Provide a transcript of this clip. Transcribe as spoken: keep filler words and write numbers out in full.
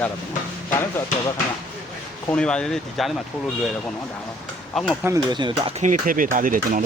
ရတာပေါ့နော်ဒါလည်းဆိုတော့တော်ပဲခင်ဗျခုံနေပါလေဒီကြားလေးမှာထိုးလို့လွယ်တယ်ပေါ့နော်ဒါတော့အောက်မှာဖမ်းမယ်ဆိုလို့ရှိရင်တော့အခင်းလေးထည့်ပေးထားသေးတယ်ကျွန်တော်တို့။